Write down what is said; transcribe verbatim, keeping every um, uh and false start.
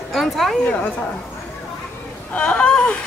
Untie it? Yeah, untie. Uh.